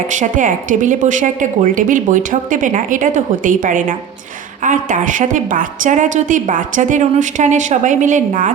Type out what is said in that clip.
একসাথে এক টেবিলে বসে একটা গোল টেবিল বৈঠক দেবে না, এটা তো হতেই পারে না। আর তার সাথে বাচ্চারা যদি বাচ্চাদের অনুষ্ঠানে সবাই মিলে না।